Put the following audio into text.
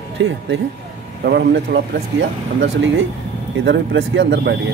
ठीक है। देखिए रबड़ हमने थोड़ा प्रेस किया, अंदर चली गई, इधर भी प्रेस किया, अंदर बैठ गई।